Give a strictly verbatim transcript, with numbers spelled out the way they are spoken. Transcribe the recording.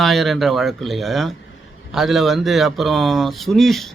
நாயர் என்ற வழக்குலையும் அதில் வந்து அப்புறம் சுனீஷ்.